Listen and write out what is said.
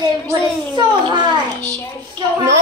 But it's so hot. It's so hot.